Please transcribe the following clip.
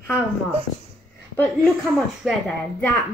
How much? But look how much red I have. That